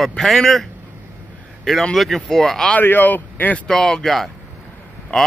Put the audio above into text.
A painter, and I'm looking for an audio install guy. All